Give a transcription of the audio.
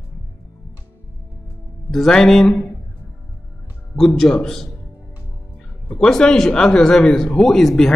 Designing good jobs. The question you should ask yourself is, who is behind